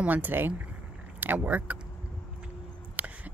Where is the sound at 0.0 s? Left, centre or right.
Right.